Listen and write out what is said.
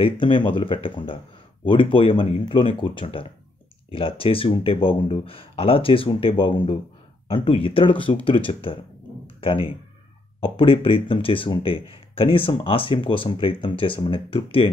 ప్రయత్నమే మొదలు పెట్టకుండా ఓడిపోయామని ఇంట్లోనే కూర్చుంటారు. ఇలా చేసి ఉంటే బాగుండు, అలా చేసి ఉంటే బాగుండు అంటూ ఇతరులకు సూక్తులు చెప్తారు. కానీ అప్పుడే ప్రయత్నం చేసి ఉంటే కనీసం ఆశయం కోసం ప్రయత్నం చేశామనే తృప్తి.